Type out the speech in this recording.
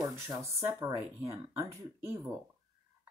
Shall separate him unto evil.